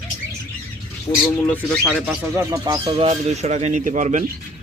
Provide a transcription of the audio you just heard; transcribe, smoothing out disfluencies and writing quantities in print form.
পূর্ব মূল্য ছিল ৫,৫০০, আপনার ৫,২০০ টাকায় নিতে পারবেন।